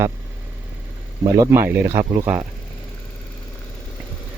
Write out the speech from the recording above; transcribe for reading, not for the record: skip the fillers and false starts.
เหมือนรถใหม่เลยนะครับคุณลูกค้า